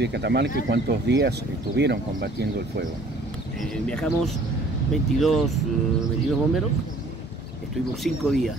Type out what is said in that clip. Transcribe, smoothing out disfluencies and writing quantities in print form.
De Catamarca, ¿cuántos días estuvieron combatiendo el fuego? Viajamos 22 bomberos, estuvimos 5 días.